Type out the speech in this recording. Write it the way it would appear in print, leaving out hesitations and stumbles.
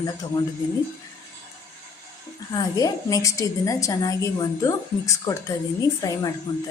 ತೊಗೊಂಡಿದ್ದೀನಿ. ಹಾಗೆ ನೆಕ್ಸ್ಟ್ ಇದನ್ನು ಚೆನ್ನಾಗಿ ಒಂದು ಮಿಕ್ಸ್ ಕೊಡ್ತಾಯಿದ್ದೀನಿ, ಫ್ರೈ ಮಾಡ್ಕೊತಾ.